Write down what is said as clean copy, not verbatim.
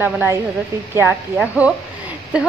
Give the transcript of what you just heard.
बनाई हो तो फिर क्या किया हो। तो।